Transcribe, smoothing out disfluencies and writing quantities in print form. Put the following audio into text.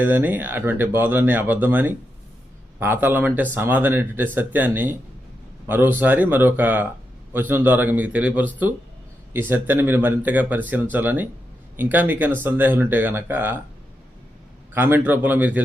లేదని, అటువంటి బోధలన్నీ అబద్ధమని, పాతాళం అంటే సమాధి అనేటువంటి సత్యాన్ని మరోసారి మరొక వచనం ద్వారా మీకు తెలియపరుస్తూ ఈ సత్యాన్ని మీరు మరింతగా పరిశీలించాలని, ఇంకా మీకైనా సందేహాలుంటే కనుక కామెంట్ రూపంలో మీరు.